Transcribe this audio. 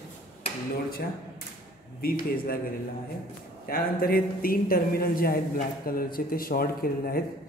लोडच्या बी फेजला गेलेला आहे. त्यानंतर हे तीन टर्मिनल जे आहेत ब्लॅक कलरचे, ते शॉर्ट केलेले आहेत.